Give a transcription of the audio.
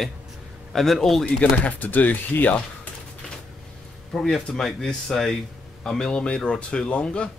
And then all that you're going to have to do here, probably have to make this, say, a millimeter or two longer.